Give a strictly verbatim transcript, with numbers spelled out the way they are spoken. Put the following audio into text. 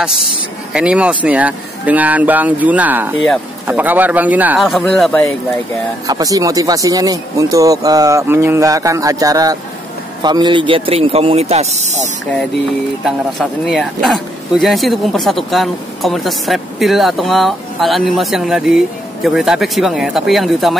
Animals nih ya, dengan Bang Juna. Iya. Apa kabar Bang Juna? Alhamdulillah baik, baik ya. Apa sih motivasinya nih untuk uh, menyelenggarakan acara Family Gathering komunitas? Oke, di Tangerang Selatan ini ya. Ya. Tujuannya sih untuk mempersatukan komunitas reptil atau nggak all animals yang ada di Jabodetabek sih Bang ya. Tapi yang diutamain